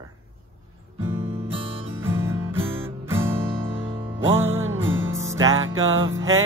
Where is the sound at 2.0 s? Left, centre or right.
Centre.